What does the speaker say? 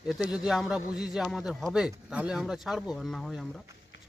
এতে যদি আমরা বুঝি যে আমাদের হবে, তাহলে আমরা ছাড়বো, আর না হয় আমরা।